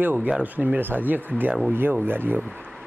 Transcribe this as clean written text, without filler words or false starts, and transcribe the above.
हो गया, उसने मेरे साथ ये कर दिया, वो ये हो गया, ये हो गया।